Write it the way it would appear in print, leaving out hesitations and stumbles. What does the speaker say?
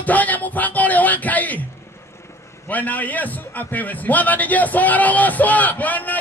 Tonya mubango ũrĩa wa Ngai. Bwana Yesu apewe sifa. Mwathani Jesu arogocwo. Bwana.